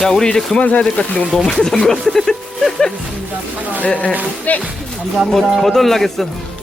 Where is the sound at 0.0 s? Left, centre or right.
Centre.